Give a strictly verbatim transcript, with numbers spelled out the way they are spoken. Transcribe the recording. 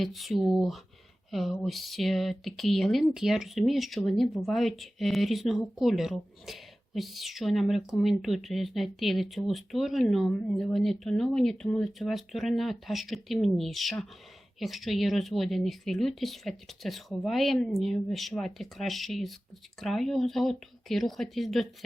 Цю ось такі ялинки, я розумію, що вони бувають різного кольору. Ось що нам рекомендують знайти лицьову сторону, вони тоновані, тому лицьова сторона та, що темніша. Якщо є розводи, не хвилюйтесь, фетр це сховає, вишивати краще із краю заготовки і рухатись до центру.